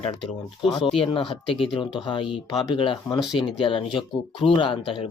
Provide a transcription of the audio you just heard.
ಆಡ್ತಿರುವಂಥದ್ದು. ಸ್ವಾತಿಯನ್ನ ಹತ್ಯೆಗೈದಿರುವಂತಹ ಈ ಪಾಪಿಗಳ ಮನಸ್ಸು ಏನಿದೆಯಲ್ಲ, ನಿಜಕ್ಕೂ ಕ್ರೂರ ಅಂತ ಹೇಳ್ಬೋದು.